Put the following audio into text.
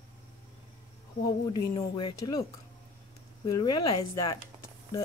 How would we know where to look? We'll realize that the